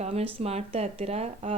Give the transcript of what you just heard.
Comments ಮಾಡ್ತಾ ಇರ್ತೀರಾ.